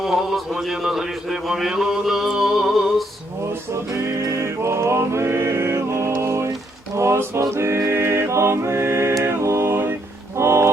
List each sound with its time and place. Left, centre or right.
0.0 s a man's voice: centre
3.9 s music: right
6.9 s a sound: right
7.5 s music: right
9.4 s a sound: right
10.3 s music: right